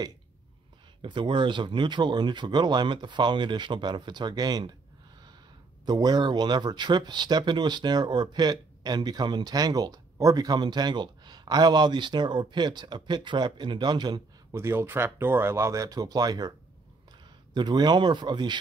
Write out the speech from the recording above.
If the wearer is of neutral or neutral good alignment, the following additional benefits are gained. The wearer will never trip, step into a snare or a pit, and become entangled. I allow the snare or pit, a pit trap in a dungeon with the old trap door. I allow that to apply here. The Dweomer of the